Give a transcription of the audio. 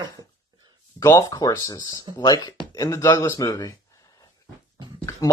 Golf courses, like in the Douglas movie.